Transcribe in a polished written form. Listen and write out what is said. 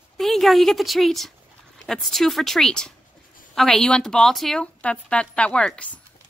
There you go, you get the treat. That's 2 for treat. Okay, you want the ball too? That works.